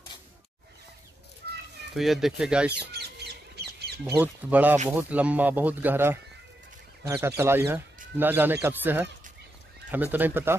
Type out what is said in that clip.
तो ये देखिए गाइस, बहुत बड़ा, बहुत लंबा, बहुत गहरा यहाँ का तलाई है। ना जाने कब से है, हमें तो नहीं पता।